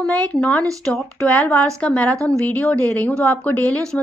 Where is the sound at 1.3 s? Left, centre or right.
Left.